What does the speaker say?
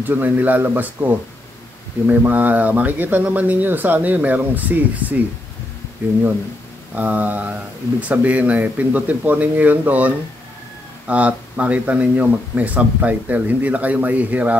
Na nilalabas ko. Yung may mga makikita naman ninyo sa ano yun, merong C, C. Yun yun. Ibig sabihin ay pindutin po ninyo yun doon at makita ninyo may subtitle. Hindi na kayo mahihirapan.